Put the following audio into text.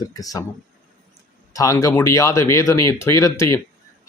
சமம். தாங்க முடியாத வேதனையும் துயரத்தையும்.